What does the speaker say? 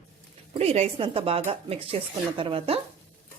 ఇప్పుడు ఈ రైస్ని అంతా బాగా మిక్స్ చేసుకున్న తర్వాత.